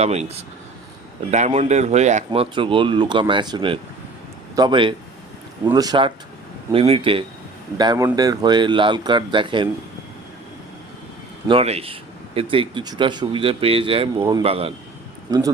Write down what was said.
Cummins. ডায়মন্ডের হয়ে একমাত্র গোল লুকা ম্যাসনের। তবে 59 মিনিটে ডায়মন্ডের হয়ে লাল কার্ড দেখেন নরেশ। এতে কিছুটা সুবিধা পেয়ে যায় মোহনবাগান। কিন্তু।